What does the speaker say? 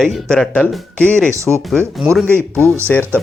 பிரட்டல், கீரை சூப்பு, முருங்கை பூ சேர்த்த.